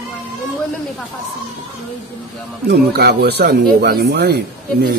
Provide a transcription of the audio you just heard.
Mwayen. Mwen menm e pa fasil pou yo ede m vrèman. Non, nou ka wè sa, nou wè w pa gen mwayen. Men.